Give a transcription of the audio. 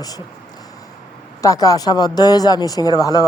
টাকা আসা বন্ধ হয়ে যায়, মেশিনের ভালো।